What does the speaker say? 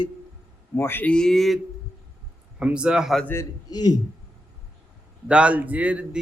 মুহিত, হামজা হাজের ইহ, দাল জের।